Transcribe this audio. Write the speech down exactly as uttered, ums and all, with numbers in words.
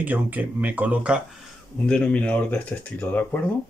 Aunque me coloca un denominador de este estilo, ¿de acuerdo?